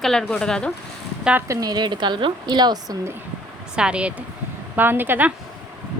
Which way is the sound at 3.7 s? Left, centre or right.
Centre.